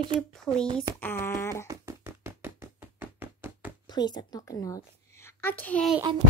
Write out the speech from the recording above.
Could you please add? Please, that's not gonna work. Okay, I'm